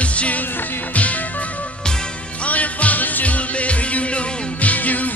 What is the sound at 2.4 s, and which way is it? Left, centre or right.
Music, left.